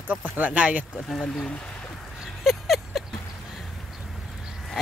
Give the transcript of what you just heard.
Ako parang ayaw ko naman din.